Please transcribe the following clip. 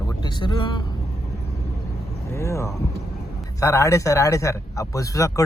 కొట్టేశారు. సార్ ఆడే సార్, ఆడే సార్, ఆ పసుపు సక్క.